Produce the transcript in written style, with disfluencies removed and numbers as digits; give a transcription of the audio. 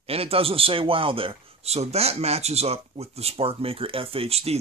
And it doesn't say wow there. So that matches up with the SparkMaker FHD.